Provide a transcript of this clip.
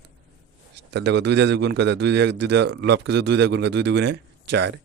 তাহলে দেখো, দুই দিয়ে গুণ করে, দুই দিয়ে, দুই দিয়ে লবকে যদি দুই দিয়ে গুণ করে, দুই দুগুণে চার।